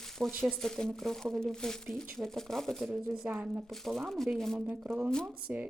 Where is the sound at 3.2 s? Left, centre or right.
Right.